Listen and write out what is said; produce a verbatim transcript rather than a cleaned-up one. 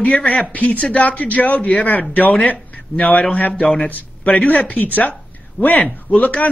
Do you ever have pizza, Doctor Joe? Do you ever have a donut? No, I don't have donuts, but I do have pizza. When? Well, look on.